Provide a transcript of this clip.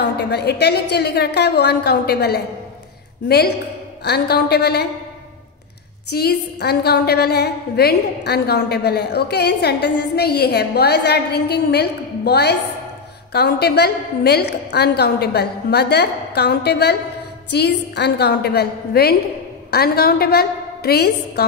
Countable. Italic जो लिख रखा है वो अनकाउंटेबल है। मिल्क अनकाउंटेबल है, चीज अनकाउंटेबल है, विंड अनकाउंटेबल है। ओके, इन सेंटेंसेस में ये है, boys are drinking milk, boys countable, milk uncountable, mother countable, cheese uncountable, wind uncountable, trees.